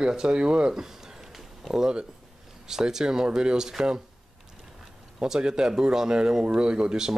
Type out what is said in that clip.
I tell you what, I love it. Stay tuned, more videos to come. Once I get that boot on there, then we'll really go do some